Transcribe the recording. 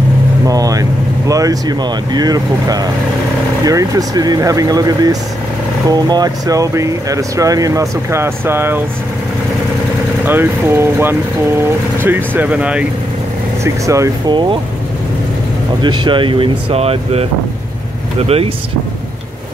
Mind. Blows your mind. Beautiful car. If you're interested in having a look at this, call Mike Selby at Australian Muscle Car Sales, 0414 278 604. I'll just show you inside the beast.